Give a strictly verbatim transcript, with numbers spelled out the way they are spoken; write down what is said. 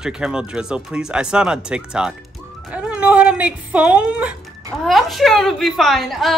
Caramel drizzle, please. I saw it on TikTok. I don't know how to make foam. Uh, I'm sure it'll be fine. Uh,